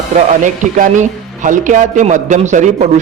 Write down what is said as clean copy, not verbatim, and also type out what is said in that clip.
मात्र अनेक ठिकाणी हलक्या ते मध्यम सरी पडू.